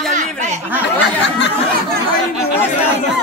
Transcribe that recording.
Libre.